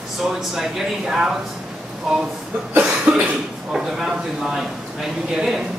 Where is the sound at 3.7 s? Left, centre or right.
Centre.